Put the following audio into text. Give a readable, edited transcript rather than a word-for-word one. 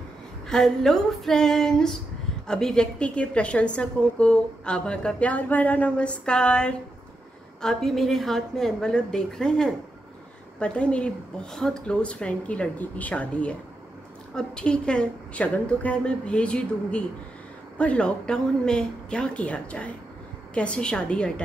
Hello friends, अभिव्यक्ति के प्रशंसकों को आभा का प्यार भरा नमस्कार। आप ही मेरे हाथ में एनवलप देख रहे हैं। पता है, मेरी बहुत क्लोज फ्रेंड की लड़की की शादी है। अब ठीक है, शगन तो खैर मैं भेज ही दूंगी, पर लॉकडाउन में क्या किया जाए, कैसे शादी अटेंड।